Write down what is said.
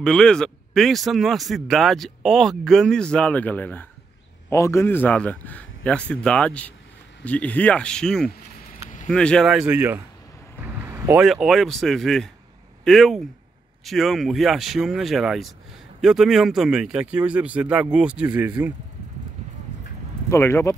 Beleza? Pensa numa cidade organizada, galera. Organizada. É a cidade de Riachinho, Minas Gerais aí, ó. Olha, olha pra você ver. Eu te amo, Riachinho, Minas Gerais. Eu também amo também, que aqui eu vou dizer pra você, dá gosto de ver, viu? Colega, já.